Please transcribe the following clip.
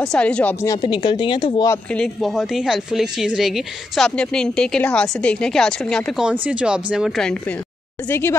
सारी जॉब्स यहाँ पे निकलती हैं, तो वो आपके लिए एक बहुत ही हेल्पफुल एक चीज़ रहेगी। सो आपने अपने इंटेक के लिहाज से देखना है कि आजकल यहाँ पे कौन सी जॉब्स हैं वो ट्रेंड पे हैं। मज़े की।